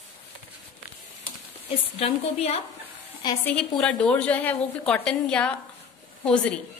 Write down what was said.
इस ड्रम को भी आप ऐसे ही पूरा डोर जो है वो भी कॉटन या होजरी।